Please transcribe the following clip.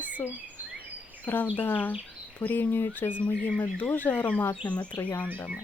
Правда, порівнюючи з моїми дуже ароматними трояндами.